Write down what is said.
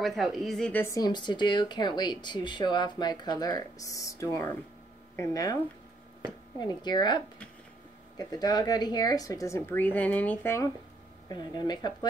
With how easy this seems to do, can't wait to show off my color Storm. And now I'm going to gear up, get the dog out of here so he doesn't breathe in anything. And I'm going to make up.